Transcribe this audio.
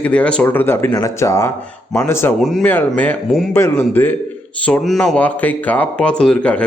இதுக்காக சொல்கிறது அப்படின்னு நினச்சா மனுஷன் உண்மையாலுமே மும்பையிலேருந்து சொன்ன வாக்கை காப்பாற்றுவதற்காக.